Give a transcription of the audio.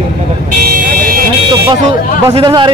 तो बस इधर से आ रही।